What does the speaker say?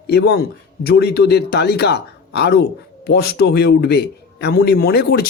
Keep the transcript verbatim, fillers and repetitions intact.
এবং জড়িতদের তালিকা আরও স্পষ্ট হয়ে উঠবে, এমনই মনে করছে।